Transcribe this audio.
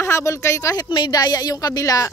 Habol kayo kahit may daya yung kabila.